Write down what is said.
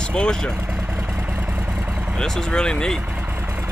Exposure. This is really neat.